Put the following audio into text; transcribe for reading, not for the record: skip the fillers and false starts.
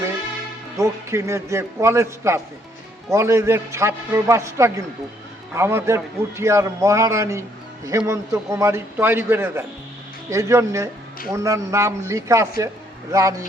দক্ষিণে যে কলেজটা আছে, কলেজের ছাত্রবাসটা কিন্তু আমাদের পুঠিয়ার মহারানী হেমন্ত কুমারী তৈরি করে দেন। এই জন্যে ওনার নাম লেখা আছে রানী।